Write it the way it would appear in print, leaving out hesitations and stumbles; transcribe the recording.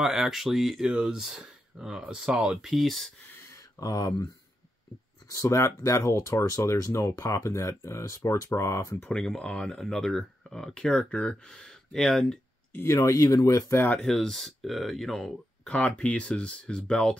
Actually is a solid piece. So that whole torso, there's no popping that sports bra off and putting him on another character. And, you know, even with that, his, you know, codpiece, his belt.